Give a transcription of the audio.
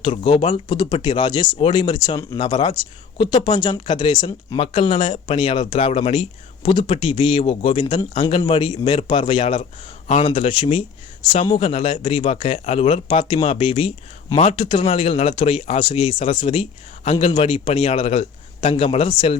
கோபால், புதுப்பட்டி ராஜேஷ், ஓடைமரிச்சான் நவராஜ், குத்தப்பாஞ்சான் கதிரேசன், மக்கள் நல பணியாளர் Dravidamani, Pudupatti VAO Govindan, anganwadi மேற்பார்வையாளர் ஆனந்தலட்சுமி, சமூக நல விரிவாக்க அலுவலர் பாத்திமா பேபி, மாற்றுத்திறனாளிகள் நலத்துறை ஆசிரியை சரஸ்வதி, அங்கன்வாடி பணியாளர்கள் தங்கமலர், செல்வி.